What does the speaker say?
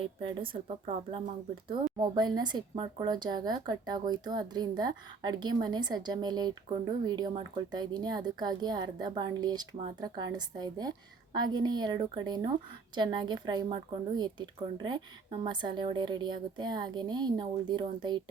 IPad ಸ್ವಲ್ಪ problem ಆಗಿಬಿಡ್ತು. ಮೊಬೈಲ್ನ ಸೆಟ್ ಮಾಡ್ಕೊಳ್ಳೋ ಜಾಗ ಕಟ್ಟಾಗೋಯ್ತು. ಅದರಿಂದ ಅಡುಗೆ ಮನೆ ಸಜ್ಜ ಮೇಲೆ ಇಟ್ಕೊಂಡು ವೀಡಿಯೋ ಮಾಡ್ಕೊಳ್ತಾ ಇದ್ದೀನಿ. ಅದಕ್ಕಾಗಿ ಅರ್ಧ ಬಾಣಲಿ ಅಷ್ಟು ಮಾತ್ರ ಕಾಣಿಸ್ತಾ ಇದೆ. ಹಾಗೆಯೇ ಎರಡು ಕಡೆಯೂ ಚೆನ್ನಾಗಿ ಫ್ರೈ ಮಾಡಿಕೊಂಡು ಎತ್ತಿಟ್ಕೊಂಡ್ರೆ ಮಸಾಲೆ ವಡೆ ರೆಡಿಯಾಗುತ್ತೆ. ಹಾಗೆಯೇ ಇನ್ನು ಉಳಿದಿರೋವಂಥ ಹಿಟ್ಟನ್ನು.